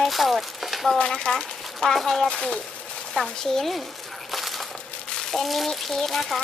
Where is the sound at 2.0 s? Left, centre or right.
Centre.